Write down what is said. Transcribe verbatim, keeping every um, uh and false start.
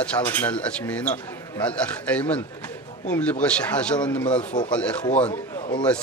تعرفنا على الاثمنه مع الأخ ايمن. المهم اللي بغى شي حاجة راه النمرة الفوق الاخوان والله.